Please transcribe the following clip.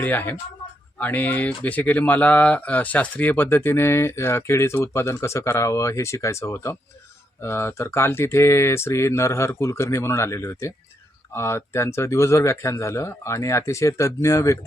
आहे आणि बेसिकली मला शास्त्रीय पद्धतीने केळीचं उत्पादन कसं करावं हे शिकायचं होतं. तर काल तिथे श्री नरहर कुलकर्णी म्हणून आलेले होते. त्यांचं दिवसभर व्याख्यान झालं आणि अतिशय तज्ज्ञ व्यक्ती.